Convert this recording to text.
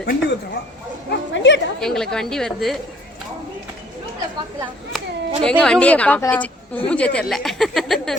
எங்களுக்கு வண்டி வருது. எங்க வண்டியே காணோம். மூஞ்சே தெரியல.